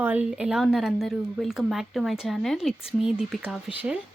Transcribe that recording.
All ఎలా ఉన్నారు అందరూ? Welcome back to my channel. It's me Deepika official.